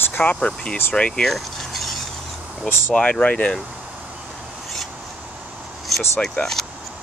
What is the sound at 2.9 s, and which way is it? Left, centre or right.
Speech, left.